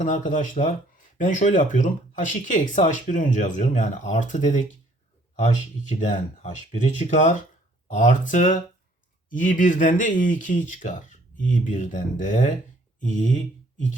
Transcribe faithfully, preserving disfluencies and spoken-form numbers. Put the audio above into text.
Arkadaşlar, ben şöyle yapıyorum. H iki eksi H bir önce yazıyorum. Yani artı dedik. H ikiden H biri çıkar. Artı I birden de I ikiyi çıkar. I birden de I iki.